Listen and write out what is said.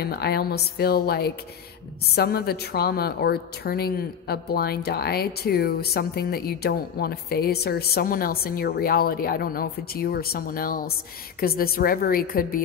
I almost feel like some of the trauma or turning a blind eye to something that you don't want to face, or someone else in your reality. I don't know if it's you or someone else, because this reverie could be